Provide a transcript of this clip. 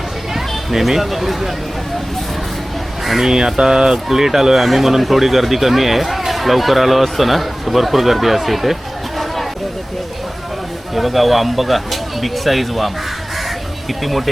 नेहमी. आणि आता लेट आलो आहे आम्ही म्हणून थोडी गर्दी कमी आहे. लवकर आलो असतो ना तर भरपूर गर्दी असते इथे. हे बघा वाम बघा, बिग साईज वाम किती मोठे.